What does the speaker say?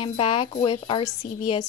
I'm back with our CVS.